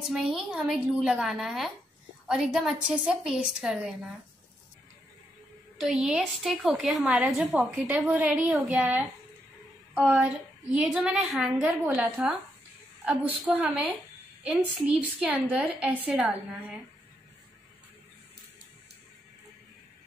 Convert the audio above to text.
इसमें ही हमें ग्लू लगाना है और एकदम अच्छे से पेस्ट कर देना है। तो ये स्टिक होके हमारा जो पॉकेट है वो रेडी हो गया है। और ये जो मैंने हैंगर बोला था, अब उसको हमें इन स्लीव्स के अंदर ऐसे डालना है।